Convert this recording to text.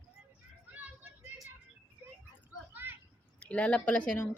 Kilala pala siya ng